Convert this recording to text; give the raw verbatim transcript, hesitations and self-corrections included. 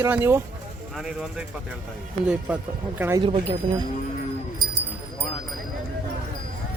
ನೀವು? ನಾನು ಇದು ಒಂದು ಇಪ್ಪತ್ತು ಹೇಳ್ತಾ ಇದ್ದೀನಿ. ಒಂದು ಇಪ್ಪತ್ತು. ಓಕೆ ಅಣ್ಣ, ಇದ್ರ ಬಗ್ಗೆ ಬನ್ನಿ.